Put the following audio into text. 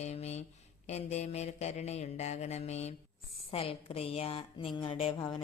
ദൈവമേ, എന്റെ മേൽ കരുണയുണ്ടാകണമേ. സൽക്രിയ. നിങ്ങളുടെ ഭവന.